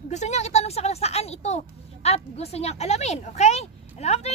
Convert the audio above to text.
Gusto niyang itanong sa kanila saan ito at gusto niyang alamin, okay? And after